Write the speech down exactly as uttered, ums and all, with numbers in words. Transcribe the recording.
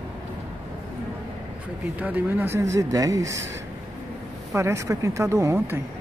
Foi pintado em mil novecentos e dez. Parece que foi pintado ontem.